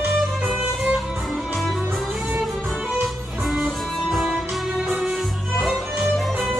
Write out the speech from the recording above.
(no speech)